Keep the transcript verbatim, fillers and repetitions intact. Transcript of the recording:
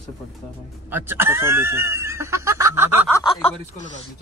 से पड़ता है भाई। अच्छा। कसौली से। एक बार इसको लगा।